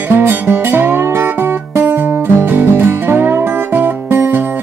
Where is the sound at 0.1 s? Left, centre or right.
Right.